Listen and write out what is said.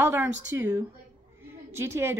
Wild Arms 2, GTA.